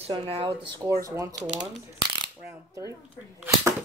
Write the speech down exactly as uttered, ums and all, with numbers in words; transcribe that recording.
So now the score is one to one. Round three.